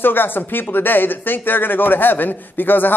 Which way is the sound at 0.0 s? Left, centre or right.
Left.